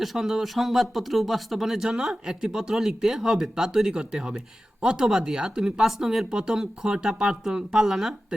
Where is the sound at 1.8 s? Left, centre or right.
Centre.